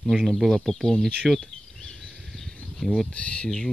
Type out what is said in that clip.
Нужно было пополнить счет. И вот сижу.